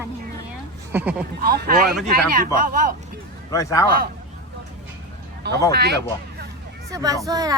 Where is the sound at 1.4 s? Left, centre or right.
Right.